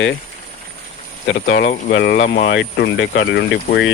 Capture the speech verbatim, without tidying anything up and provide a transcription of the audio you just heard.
ഇത്രത്തോളം വെള്ളമായിട്ടുണ്ട് കടലുണ്ടിപ്പുഴ.